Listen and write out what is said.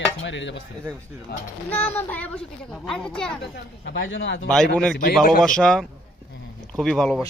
ভাই বোনের কি ভালোবাসা, খুবই ভালোবাসা।